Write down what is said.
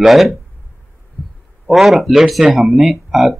lawyer, और late से हमने